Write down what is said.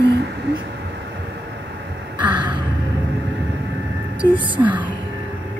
I desire.